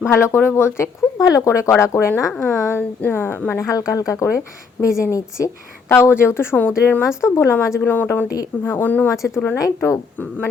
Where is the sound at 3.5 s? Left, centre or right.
Left.